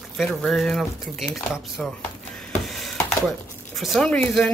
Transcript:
Better version of through GameStop. So, but for some reason,